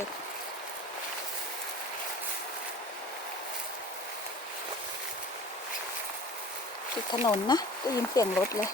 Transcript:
ติดถนนนะได้ยินเสียงรถเลย